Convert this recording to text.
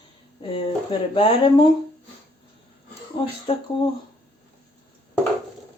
Переберемо ось таку.